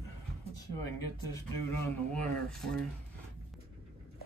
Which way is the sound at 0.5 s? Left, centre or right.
Left.